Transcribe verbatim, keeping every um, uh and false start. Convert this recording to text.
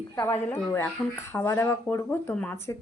তো এখন খাওয়া দাওয়া করব। তো মাছের।